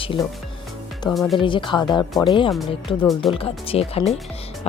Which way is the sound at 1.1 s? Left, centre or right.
Centre.